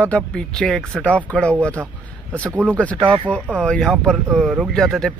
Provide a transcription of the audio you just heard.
था, पीछे एक स्टाफ खड़ा हुआ था। स्कूलों के स्टाफ यहाँ पर रुक जाते थे।